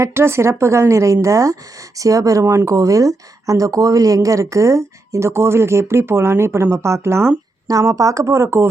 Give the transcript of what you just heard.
எண்ணற்ற சிறப்புகள் நிறைந்த சிவபெருமான் கோவில். அந்த கோவில் எங்கே இருக்குது, இந்த கோவிலுக்கு எப்படி போகலான்னு இப்போ நம்ம பார்க்கலாம். நாம் பார்க்க போகிற கோவில்.